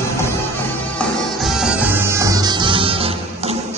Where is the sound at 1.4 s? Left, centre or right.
Centre.